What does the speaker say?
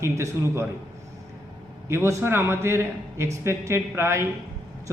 কিনতে শুরু করে। এবছর আমাদের এক্সপেক্টেড প্রায়।